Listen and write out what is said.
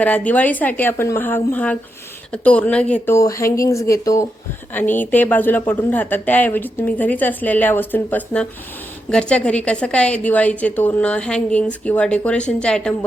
करा. दिवाळीसाठी आपण महाग महाग तोरणं घेतो, हँगिंग्स घेतो आणि ते बाजूला पडून राहतात. त्याऐवजी तुम्ही घरीच असलेल्या वस्तूंपासून घरच्या घरी कसं काय दिवाळीचे तोरणं, हँगिंग्स किंवा डेकोरेशनचे आयटम.